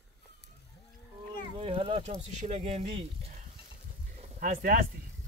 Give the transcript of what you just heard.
وای وای، حالا چون سی شلگندی. هستی، هستی.